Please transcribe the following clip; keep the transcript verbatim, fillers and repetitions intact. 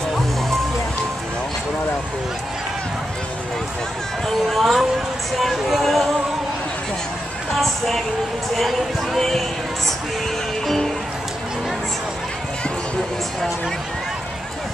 You know, we're not out there. A long time ago, I sang and made speed. Brittany's father.